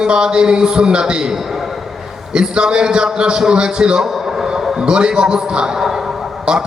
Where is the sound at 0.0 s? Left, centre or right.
Centre.